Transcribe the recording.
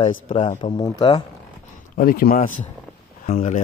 Pra montar. Olha que massa. Então, galera.